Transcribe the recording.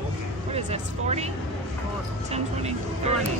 What is this, 40? 10, 20, 30.